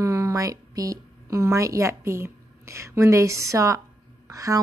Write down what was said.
Might yet be. When they saw how